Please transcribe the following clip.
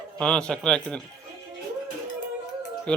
ಹಾಂ, ಸಕ್ಕರೆ ಹಾಕಿದ್ದೀನಿ.